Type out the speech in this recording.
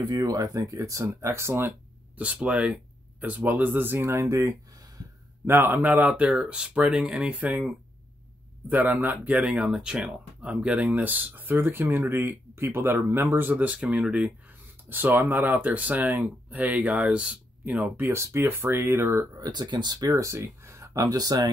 View. I think it's an excellent display, as well as the Z9D. Now, I'm not out there spreading anything that I'm not getting on the channel. I'm getting this through the community, people that are members of this community. So I'm not out there saying, hey guys, you know, be afraid or it's a conspiracy. I'm just saying,